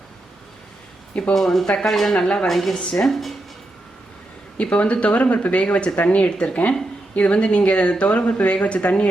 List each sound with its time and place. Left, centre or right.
1.3 s speech: centre
1.9 s speech: centre
2.7 s speech: centre
3.1 s speech: centre
4.5 s speech: left